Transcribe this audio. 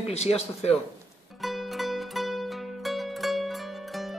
Εκκλησία στο Θεό.